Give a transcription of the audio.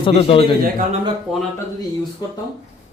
বেশি নেমে যায়, কারণ আমরা কর্নারটা যদি ইউজ করতাম।